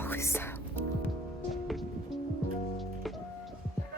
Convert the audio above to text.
하고 있어요.